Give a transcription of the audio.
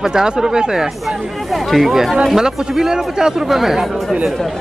50 रुपए से है, ठीक है। मतलब कुछ भी ले लो 50 रुपए में।